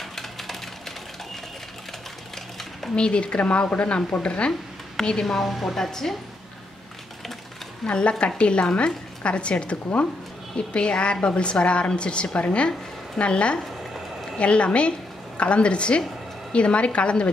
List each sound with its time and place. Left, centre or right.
0.0 s coin: centre
3.0 s a woman's voice: left
5.2 s a woman's voice: centre
7.8 s a woman's voice: left